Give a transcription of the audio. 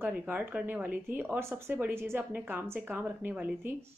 Regard करने वाली थी और सबसे बड़ी चीज़ है अपने काम से काम रखने वाली थी।